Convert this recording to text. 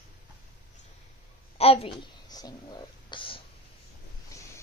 Everything works.